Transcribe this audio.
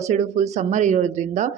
Side full summer ಇರೋದ್ರಿಂದ.